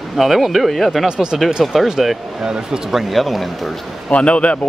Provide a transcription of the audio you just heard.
No, they won't do it yet. They're not supposed to do it till Thursday. Yeah, they're supposed to bring the other one in Thursday. Well, I know that, but